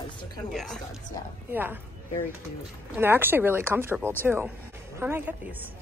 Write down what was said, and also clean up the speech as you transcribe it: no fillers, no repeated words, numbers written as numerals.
They're kind of like studs, yeah. Yeah. Very cute. And they're actually really comfortable too. I might get these.